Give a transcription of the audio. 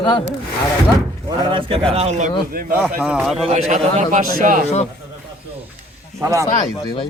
7500। Size রে ভাই।